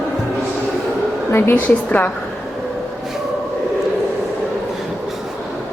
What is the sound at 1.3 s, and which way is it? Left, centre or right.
Speech, left.